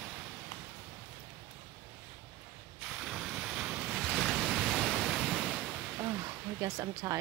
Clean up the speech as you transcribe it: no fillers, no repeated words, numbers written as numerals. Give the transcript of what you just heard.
Oh, I guess I'm tired.